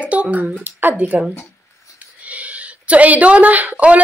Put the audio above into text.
A dik ang. Chaw ei dawn a awle.